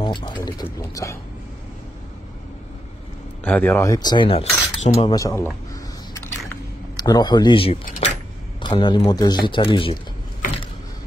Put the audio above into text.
هاي ليك ال blanc تاعها، هذه راهي ب90,000، سومه ما شاء الله. نروحو les jupes، دخلنا les modèles جديد تاع les jupes.